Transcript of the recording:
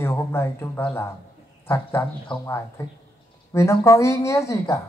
Hôm nay chúng ta làm chắc chắn không ai thích, vì nó không có ý nghĩa gì cả.